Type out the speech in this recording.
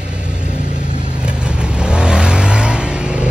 (no speech)